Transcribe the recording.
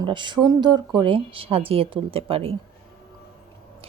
আমরা সুন্দর করে সাজিয়ে তুলতে পারি।